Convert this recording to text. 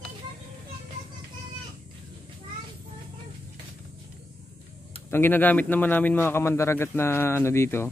Ang ginagamit naman namin mga kamandaragat na ano dito,